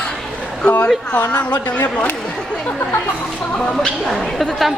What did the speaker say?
ตอนนั่งรถยังเรียบร้อยอยู่ มาเมื่อกี้ เราจะจำ